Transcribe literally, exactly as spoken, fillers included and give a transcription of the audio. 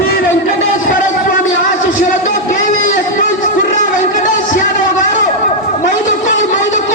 శ్రీ వెంకటేశ్వర స్వామి ఆశీస్సులతో KVS bulls కుర్రా వెంకటేష్ యాదవ్ గారు, మైదుకూరు. మైదుకూరు.